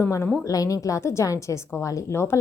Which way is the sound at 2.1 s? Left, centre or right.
Left.